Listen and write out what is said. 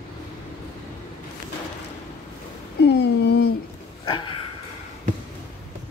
Ooh.